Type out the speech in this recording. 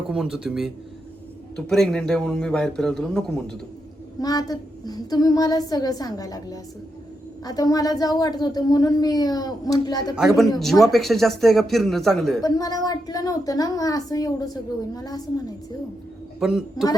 नको म्हणतो तुम्ही, तू प्रेग्नेंट आहे म्हणून मी बाहेर फिरायला तुला नको म्हणतो तू. मग आता तुम्ही मलाच सगळं सांगायला लागले असं. आता मला जाऊ वाटत होतं म्हणून मी म्हंटल आता अगं पण फिरून येऊ. जीवापेक्षा जास्त आहे का फिरणं चांगलं? पण मला वाटलं नव्हतं ना मग असं एवढं सगळं होईल, मला असं म्हणायचं हो. पण तू.